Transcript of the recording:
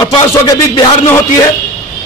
500 के बीच बिहार में होती है।